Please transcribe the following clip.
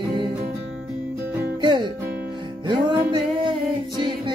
Que eu amei te.